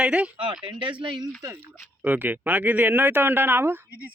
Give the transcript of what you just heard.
ఇది? 10 డేస్ లో ఇంత కూడా. ఓకే, మనకి ఇది ఎన్నో అవుతా ఉంటా నావు? ఇది.